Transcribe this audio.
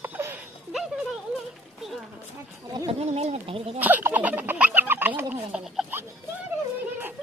Padmini mail में।